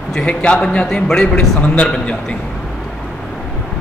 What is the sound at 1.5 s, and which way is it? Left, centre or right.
Speech, left.